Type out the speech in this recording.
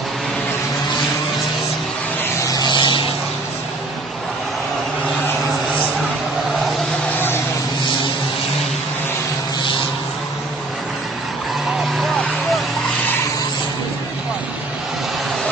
(no speech)